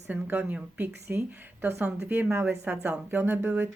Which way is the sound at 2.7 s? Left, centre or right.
Right.